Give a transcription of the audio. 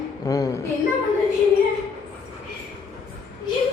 ம். என்ன பண்றீங்க?